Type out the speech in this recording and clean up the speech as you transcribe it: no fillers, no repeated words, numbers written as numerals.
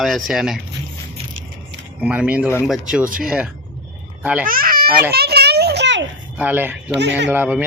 આવે છે અને અમારે મીંદડાનું બચ્ચું છે. હાલે હાલે હાલે, જો મેંદડા.